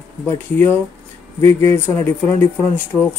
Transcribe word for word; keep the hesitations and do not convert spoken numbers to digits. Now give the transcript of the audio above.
But here we get some different different strokes.